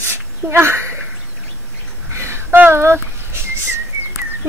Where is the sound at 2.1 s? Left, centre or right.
Right.